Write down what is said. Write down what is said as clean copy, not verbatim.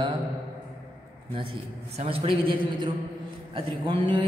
નથી. સમજ પડી વિદ્યાર્થી મિત્રો? આ ત્રિકોણની.